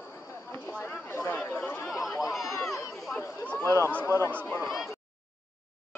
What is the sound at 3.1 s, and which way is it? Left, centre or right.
Speech, centre.